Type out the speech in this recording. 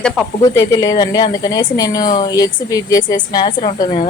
అయితే పప్పు గుత్తి అయితే లేదండి, అందుకనేసి నేను ఎగ్స్ బీట్ చేసే స్మాషర్ ఉంటుంది కదా.